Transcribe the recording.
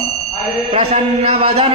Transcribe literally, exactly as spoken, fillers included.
प्रसन्नवदन।